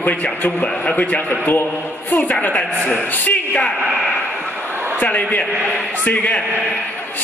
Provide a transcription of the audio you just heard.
会讲中文，还会讲很多复杂的单词。性感，再来一遍，say again。